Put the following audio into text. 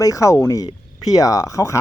ใบข้าวนี่ เพลี้ยข